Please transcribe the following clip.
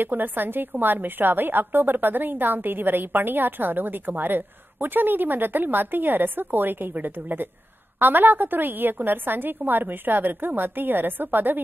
இயக்குநர் சஞ்சய் குமார் மிஸ்ராவை அக்டோபர் 15ஆம் தேதி வரை பணியாற்ற அனுமதிக்குமாறு உச்சநீதிமன்றத்தில் மத்திய அரசு கோரிக்கை விடுத்துள்ளது. அமலாக்கத்துறை இயக்குநர் சஞ்சய்குமார் மிஸ்ராவிற்கு மத்திய அரசு பதவி